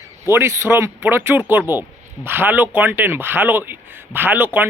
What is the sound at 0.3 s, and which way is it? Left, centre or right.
Speech, right.